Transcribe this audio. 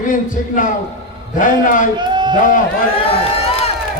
Green signal দেয় নাই, দেওয়া হয় নাই।